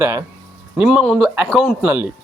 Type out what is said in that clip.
ನಿಮ್ಮ ಒಂದು ಅಕೌಂಟ್ನಲ್ಲಿ.